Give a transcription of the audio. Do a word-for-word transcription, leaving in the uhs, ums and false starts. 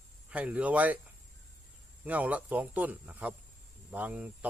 ให้เหลือไว้ เง่าละสองต้นนะครับ บางต